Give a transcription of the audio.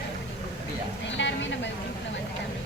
எல்லாருமே நம்ம குரூப்ல வந்துட்டாங்க.